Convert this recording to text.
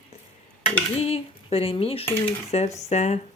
Тоді перемішуємо це все.